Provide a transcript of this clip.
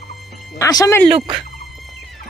আসামের লুক।